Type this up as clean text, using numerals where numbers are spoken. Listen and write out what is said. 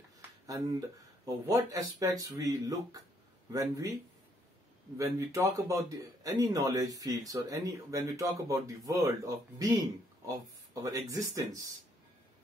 And what aspects we look when we talk about any knowledge fields or when we talk about the world of being, of our existence.